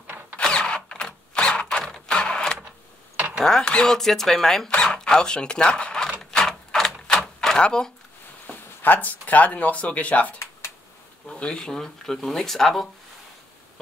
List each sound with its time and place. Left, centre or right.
0.4 s typewriter: centre
2.0 s a sound: centre
3.3 s speech: centre
6.3 s a sound: centre
8.5 s speech: left
11.3 s speech: centre